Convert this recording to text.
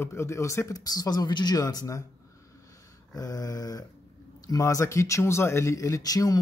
Eu sempre preciso fazer um vídeo de antes, né? Mas aqui tinha uns, ele tinha.